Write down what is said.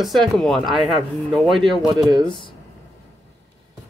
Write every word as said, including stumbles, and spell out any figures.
The second one, I have no idea what it is.